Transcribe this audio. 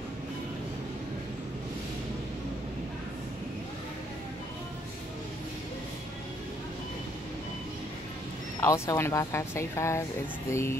Also on the Buy 5 Save 5 is the